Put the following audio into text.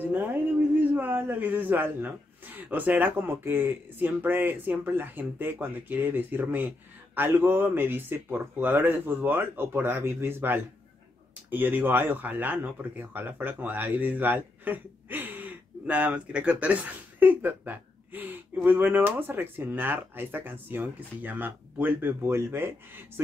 Dicen, ay, David Bisbal, David Bisbal, ¿no? O sea, era como que siempre, siempre la gente cuando quiere decirme algo me dice por jugadores de fútbol o por David Bisbal. Y yo digo, ay, ojalá, ¿no? Porque ojalá fuera como David Bisbal. Nada más quería contar esa anécdota. Y pues bueno, vamos a reaccionar a esta canción que se llama Vuelve, Vuelve.